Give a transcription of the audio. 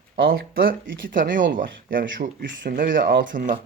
Altta iki tane yol var. Yani şu üstünde bir de altında.